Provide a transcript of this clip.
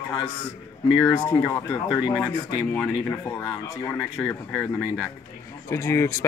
Because mirrors can go up to 30 minutes game one and even a full round, so you want to make sure you're prepared in the main deck. Did you expect